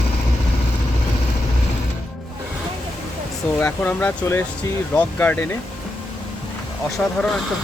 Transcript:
So এখন আমরা চলে এসেছি রক গার্ডেনে। অসাধারণ একটা।